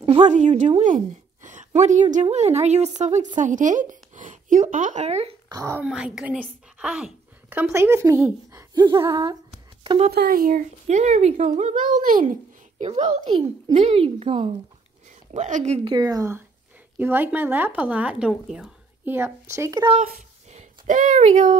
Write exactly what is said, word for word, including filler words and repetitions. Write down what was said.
What are you doing? What are you doing? Are you so excited? You are? Oh my goodness. Hi. Come play with me. Yeah. Come up out here. There we go. We're rolling. You're rolling. There you go. What a good girl. You like my lap a lot, don't you? Yep. Shake it off. There we go.